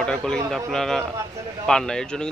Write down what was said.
Order করলে কিন্তু আপনারা পান না, এর জন্য।